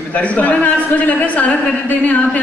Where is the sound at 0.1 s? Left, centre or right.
Left.